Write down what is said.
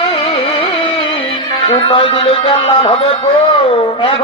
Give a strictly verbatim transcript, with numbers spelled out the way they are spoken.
চুন নয় দিলে কেন লাল হবে গো?